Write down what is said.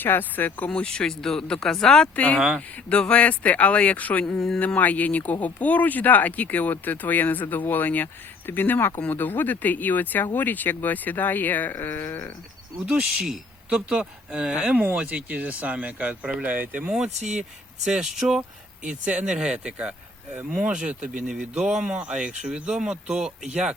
Час комусь щось доказати, довести, але якщо немає нікого поруч, да, а тільки от твоє незадоволення, тобі нема кому доводити, і оця горіч якби осідає. В душі. Тобто емоції ті ж самі, яка відправляють емоції, це що? І це енергетика. Може, тобі невідомо, а якщо відомо, то як?